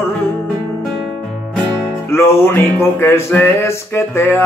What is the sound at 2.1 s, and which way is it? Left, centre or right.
Music, left.